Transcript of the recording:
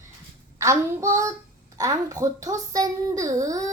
앙버터 샌드.